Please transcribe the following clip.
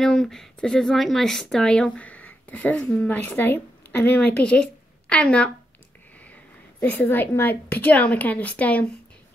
This is like my style. This is my style. I'm in my PJs. I'm not. This is like my pajama kind of style.